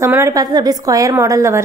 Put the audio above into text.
முன்னாடி பார்த்தது அப்படியே ஸ்கொயர் மாடலில் வருது.